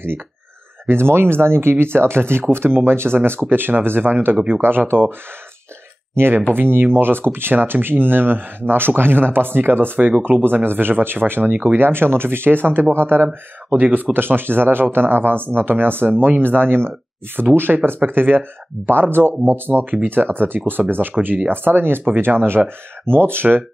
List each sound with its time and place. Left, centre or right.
0.8 s speech: right
6.1 s speech: right
14.1 s speech: right